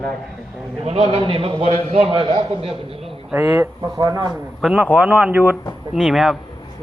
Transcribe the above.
มานอนนำนี่มันก็บ่ได้นอนไว้แล้วคนเดียวเป็นนอน ไอ้ มาขอนอน เพิ่นมาขอนอนอยู่นี่ไหมครับ